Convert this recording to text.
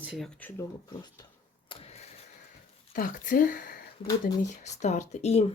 Як чудово просто. Так, це буде мій старт. І